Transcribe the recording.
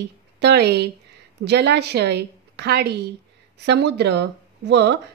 तळे, जलाशय, खाडी, समुद्र व.